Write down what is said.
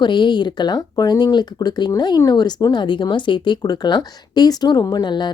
குறைய இருக்கலாம். குழந்தைங்களுக்கு கொடுக்குறீங்கன்னா இன்னும் ஒரு ஸ்பூன் அதிகமாக சேர்த்தே கொடுக்கலாம். டேஸ்ட்டும் ரொம்ப நல்லா.